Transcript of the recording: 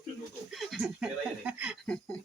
Pera yan eh.